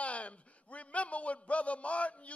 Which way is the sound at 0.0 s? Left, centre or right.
Left.